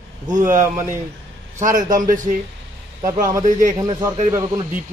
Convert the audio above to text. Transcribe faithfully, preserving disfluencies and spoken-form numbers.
মানে সারের দাম বেশি, তারপর আমাদের যে এখানে সরকারিভাবে কোনো ডিপ।